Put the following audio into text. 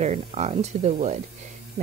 Onto the wood.